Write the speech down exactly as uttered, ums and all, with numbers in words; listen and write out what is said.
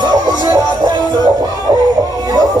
Bouger la tête.